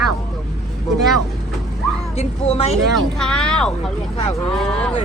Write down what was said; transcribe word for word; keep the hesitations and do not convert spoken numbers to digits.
กินแล้ว กินปูไหม กินข้าวเขาเรียก ข้าวโอ้ย